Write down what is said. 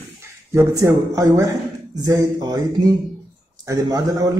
يبقى بتساوي I 1 زائد I 2. ادي المعادلة الأولانية.